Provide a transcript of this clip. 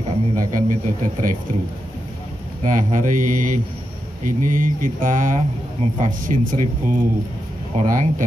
Menggunakan metode drive-thru. Nah, hari ini kita memvaksin 1.000 orang.